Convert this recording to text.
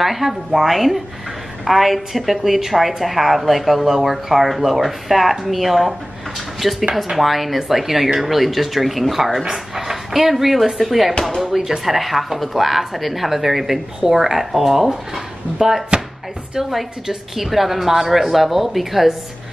I have wine, I typically try to have like a lower carb, lower fat meal, just because wine is like, you know, you're really just drinking carbs. And realistically, I probably just had a half of a glass. I didn't have a very big pour at all, but I still like to just keep it on a moderate level because